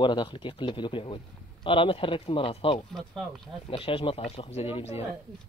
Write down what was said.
راه داخل كيقلب في دوك العواد، راه ما تحركت ما راه تفاو. ما تفاوش. داكشي علاش ما طلعتش الخبزة ديالي مزيان.